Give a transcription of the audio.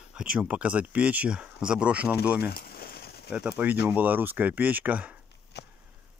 Хочу вам показать печи в заброшенном доме. Это, по-видимому, была русская печка.